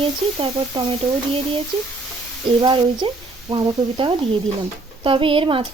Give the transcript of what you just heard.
দিয়েছি, তারপর টমেটোও দিয়ে দিয়েছি। এবার ওই যে বাঁধাকপিটাও দিয়ে দিলাম। তবে এর মাঝ।